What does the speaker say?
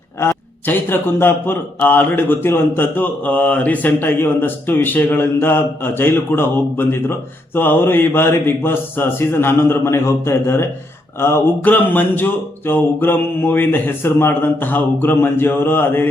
Chaitra Kundapur already ಗೊತ್ತಿರುವಂಥದ್ದು, ರೀಸೆಂಟಾಗಿ ಒಂದಷ್ಟು ವಿಷಯಗಳಿಂದ ಜೈಲು ಕೂಡ ಹೋಗಿ ಬಂದಿದ್ರು. ಸೊ ಅವರು ಈ ಬಾರಿ big boss season 11ರ ಮನೆಗೆ ಹೋಗ್ತಾ ಇದ್ದಾರೆ. ಉಗ್ರಂ ಮಂಜು, ಸೊ ಉಗ್ರಂ ಮೂವಿಯಿಂದ ಹೆಸರು ಮಾಡಿದಂತಹ ಉಗ್ರಂ ಮಂಜು ಅವರು ಅದೇ.